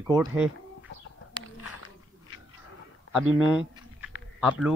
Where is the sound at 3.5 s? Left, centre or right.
Centre.